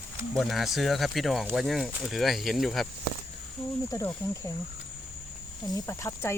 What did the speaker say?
บ่น่าเชื่อครับพี่น้องว่ายังเหลือให้เห็นอยู่ครับ โอ้ มีแต่ดอกแข็งๆ อันนี้ประทับใจ